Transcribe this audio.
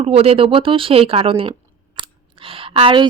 রোদে দেবো, তো সেই কারণে। আর ওই।